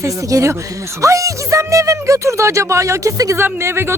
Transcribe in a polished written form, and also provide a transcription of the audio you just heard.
Sesi geliyor. Ay, Gizemli eve mi götürdü acaba ya? Kesin Gizemli eve götürdü.